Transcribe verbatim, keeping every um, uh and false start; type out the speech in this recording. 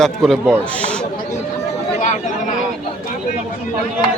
দাঁত করে বয়স।